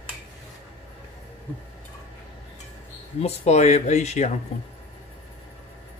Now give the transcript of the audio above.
مصفاية بأي شيء عندكم.